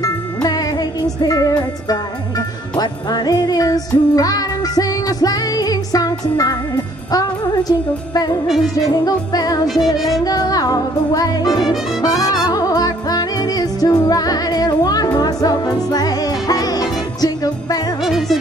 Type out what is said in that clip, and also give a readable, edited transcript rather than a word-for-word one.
Making spirits bright. What fun it is to ride and sing a sleighing song tonight. Oh, jingle bells, jingle all the way. Oh, what fun it is to ride in a one-horse open sleigh. Hey, jingle bells.